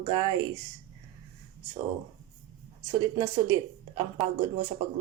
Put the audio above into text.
Guys. So, sulit na sulit ang pagod mo sa pagluto.